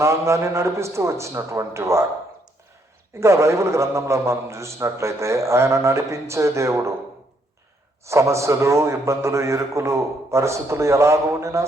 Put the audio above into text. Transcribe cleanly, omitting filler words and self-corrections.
జనాంగాన్ని నడిపిస్తూ వచ్చినటువంటి వాడు. ఇంకా బైబిల్ గ్రంథంలో మనం చూసినట్లయితే ఆయన నడిపించే దేవుడు. సమస్యలు, ఇబ్బందులు, ఇరుకులు, పరిస్థితులు ఎలాగ ఉండినా.